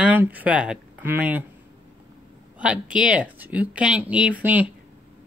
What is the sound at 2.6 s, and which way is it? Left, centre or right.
Speech, centre.